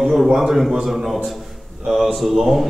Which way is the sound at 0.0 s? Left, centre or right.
Centre.